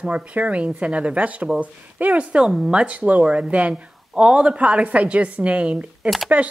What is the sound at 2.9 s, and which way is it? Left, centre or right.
A woman's voice, right.